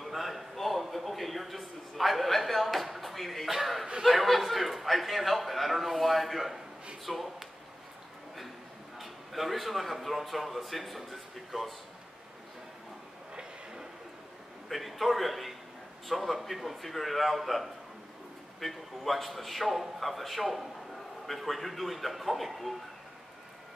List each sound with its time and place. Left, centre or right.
0.0 s a man's voice: centre
8.9 s a man's voice: centre
13.3 s a sound: right
14.7 s a man's voice: centre